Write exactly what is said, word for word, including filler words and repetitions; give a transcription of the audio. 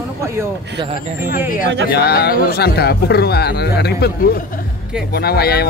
Kok yo. Iya ya. Ya urusan dapur, Pak. Ribet, Bu. Pokoknya wayahe.